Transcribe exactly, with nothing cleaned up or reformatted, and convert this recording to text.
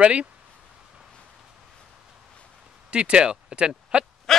Ready? Detail. Attend. Hut.